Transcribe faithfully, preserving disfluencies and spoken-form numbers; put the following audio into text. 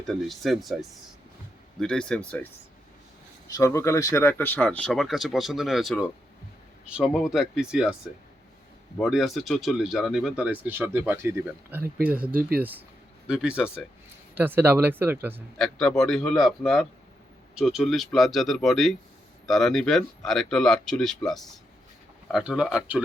পঁয়তাল্লিশ, same size, দুইটাই same size. সর্বকালের সেরা একটা শার্ট, সবার কাছে পছন্দনীয় হয়েছিল। সম্ভবত এক পিসই আছে, বডি আছে চৌচল্লিশ। যারা নেবেন তারা স্ক্রিনশট দিয়ে পাঠিয়ে দিবেন। আরেক পিস আছে, দুই পিস। দুই পিস আছে। একটা আছে ডাবল এক্সেল, একটা আছে। একটা বডি হলো আপনার চৌচল্লিশ প্লাস যাদের বডি তারা নিবেন, আর একটা হলো আটচল্লিশ প্লাস, আর হলো আটচল্লিশ।